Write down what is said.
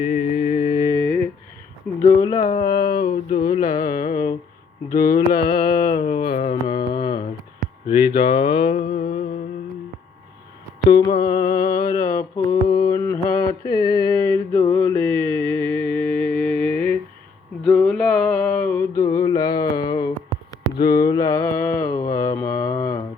দোলাও দোলাও দোলাও আমার হৃদয়, তোমার আপন হাতের দোলে দোলাও দোলাও দোলাও আমার।